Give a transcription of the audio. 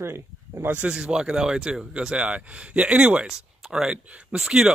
Tree. And my sissy's walking that way too. Go say hi. Yeah, anyways. All right. Mosquito.